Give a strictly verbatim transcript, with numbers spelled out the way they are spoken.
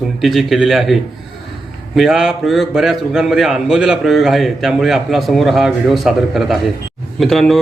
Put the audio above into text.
सुंठीची केलेली आहे. मी हा प्रयोग बऱ्याच रुग्णांमध्ये अनुभवलेला प्रयोग आहे, त्यामुळे आपणासमोर हा व्हिडिओ सादर करत आहे. मित्रांनो.